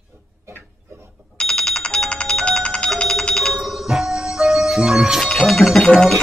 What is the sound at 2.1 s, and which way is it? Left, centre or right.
Telephone bell ringing, left.